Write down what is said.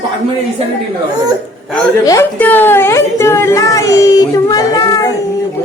এই তো, এই তো লাইট, তোমার লাইট।